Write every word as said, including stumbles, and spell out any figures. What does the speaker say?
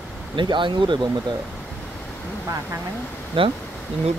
នេះគេឲ្យងូតហើយបងមើលទៅ បាទខាងហ្នឹង ណាយើងងូត។